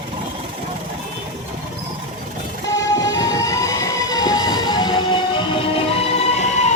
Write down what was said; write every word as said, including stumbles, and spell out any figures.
(no speech)